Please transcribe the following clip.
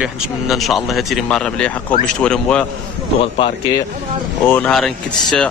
Netmenna in ca Llah ad tirim marra mliḥ. Aqa-wem mamec twaram wa, tuɣa d parquet. U nhar-a nekk-d ssa.